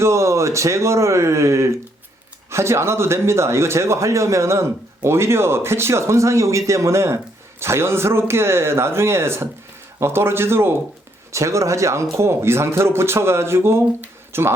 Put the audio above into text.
이거 제거를 하지 않아도 됩니다. 이거 제거하려면은 오히려 패치가 손상이 오기 때문에 자연스럽게 나중에 떨어지도록 제거를 하지 않고 이 상태로 붙여가지고 좀.